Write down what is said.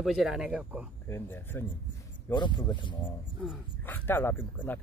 보질 안 해갖고. 그런데 선이 요런 풀 같으면 확 잘라비면 끝나.